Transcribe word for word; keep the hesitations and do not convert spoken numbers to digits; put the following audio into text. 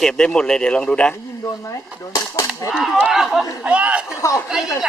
ก็บได้หมดเลยเดี๋ยวลองดูนะ ยิงโดนไหมโดนไปสองเม็ด